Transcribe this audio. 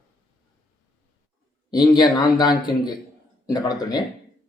இங்கே நான் தான் கிங்கு இந்த படத்துடைய.